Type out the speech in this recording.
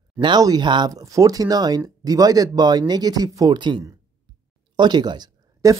Now we have 49 divided by negative 14. Okay guys, the